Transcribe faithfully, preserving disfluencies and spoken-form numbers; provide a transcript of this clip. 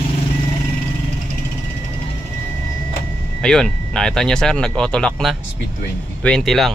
Ayun, nakita niyo sir, nag-auto lock na. Speed twenty. twenty lang.